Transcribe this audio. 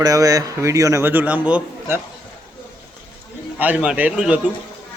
આપણે હવે વિડીયોને વધુ લાંબો, આજ માટે એટલું જ હતું.